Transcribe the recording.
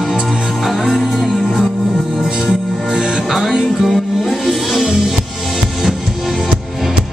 I'm going here, I'm going away.